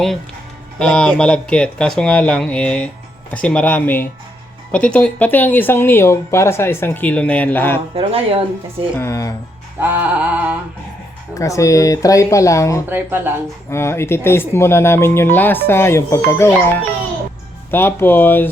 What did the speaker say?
Malagkit. Kaso nga lang, eh, kasi marami. Pati ang isang niyog para sa 1 kilo na yan lahat. Oo, pero ngayon, kasi, Kasi try pa lang, Oh, try pa lang. Iti-taste muna namin yung lasa, yung pagkagawa. Tapos,